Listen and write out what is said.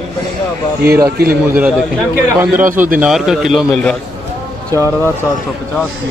ये इराकी लीमू ज़रा देखें, 1500 दिनार का किलो मिल रहा है। 4750।